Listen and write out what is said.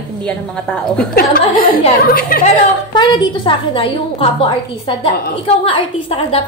Maintindihan ng mga tao. Tama naman yan. Pero para dito sa akin na, yung kapwa artista, ikaw nga artista ka, dapat.